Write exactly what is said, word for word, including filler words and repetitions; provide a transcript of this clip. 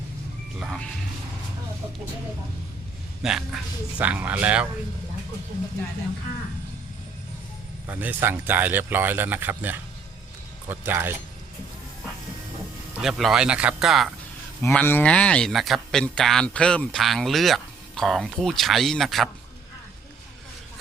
ลอง เนี่ย สั่งมาแล้ว ตอนนี้สั่งจ่ายเรียบร้อยแล้วนะครับ เนี่ย กดจ่าย เรียบร้อยนะครับ ก็มันง่ายนะครับ เป็นการเพิ่มทางเลือกของผู้ใช้นะครับ